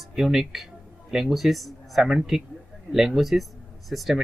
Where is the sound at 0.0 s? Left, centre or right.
Centre.